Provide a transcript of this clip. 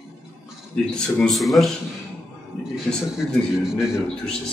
İltisak unsurlar, iltisak bildiğiniz gibi ne diyor Türkçesi?